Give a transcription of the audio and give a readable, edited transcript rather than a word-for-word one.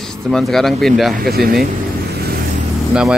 Cuman sekarang pindah ke sini. Nama.